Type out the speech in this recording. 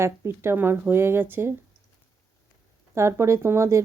এক পিঠটা আমার হয়ে গেছে। তারপরে তোমাদের।